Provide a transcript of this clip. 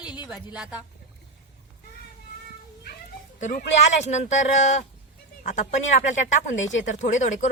आलेली भाजीला आता. तर उकळी आल्याच नंतर आता पनीर आपल्याला त्यात टाकून द्यायचे. तर थोडे थोडे करून.